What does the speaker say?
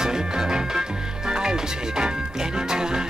Circa. I'll take it anytime.